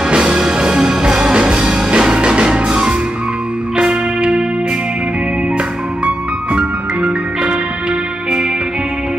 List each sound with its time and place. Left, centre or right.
0.1 s music: centre
6.0 s music: right